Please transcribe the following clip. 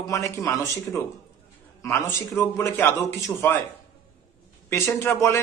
মানে কি মানসিক রোগ? মানসিক রোগ বলে কি আদৌ কিছু হয়? পেশেন্টরা বলেন।